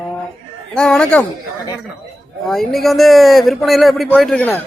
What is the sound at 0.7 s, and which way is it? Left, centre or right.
Speech, centre.